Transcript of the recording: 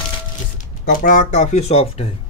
कपड़ा काफ़ी सॉफ्ट है।